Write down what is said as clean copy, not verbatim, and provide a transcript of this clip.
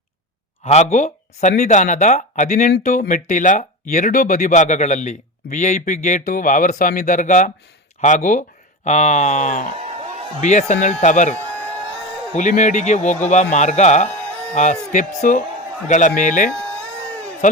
ಹಾಗೂ ಸನ್ನಿಧಾನದ 18 ಮೆಟ್ಟಿಲ ಎರಡು ಬದಿಭಾಗಗಳಲ್ಲಿ VIP gate, Vavaraswamy ದರ್ಗಾ ಹಾಗೂ BSNL tower, ಪುಲಿಮೇಡಿಗೆ ಹೋಗುವ ಮಾರ್ಗ, ಆ ಸ್ಟೆಪ್ಸುಗಳ ಮೇಲೆ.